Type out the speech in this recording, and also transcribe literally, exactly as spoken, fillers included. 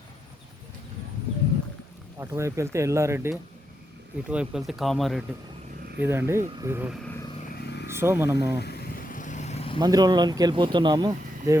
అటువైపు వెళ్తే ఎల్లారెడ్డి, ఇటువైపు వెళ్తే కామారెడ్డి. ఇదండి ఈ రోడ్. సో మనము మందిరంలోకి వెళ్ళిపోతున్నాము. దేవుని.